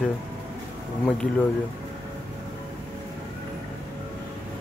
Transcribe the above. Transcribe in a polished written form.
В Могилеве.